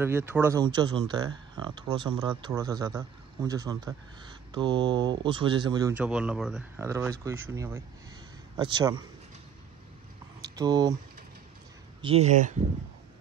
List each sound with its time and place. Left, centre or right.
0.0 s speech: centre
10.4 s speech: centre
12.0 s speech: centre